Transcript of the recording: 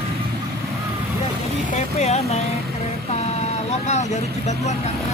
Ya, jadi PP ya, naik kereta lokal dari Cibatuan Kang.